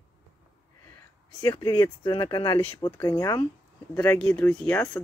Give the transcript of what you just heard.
Всех приветствую на канале Щепотка Ням. Дорогие друзья,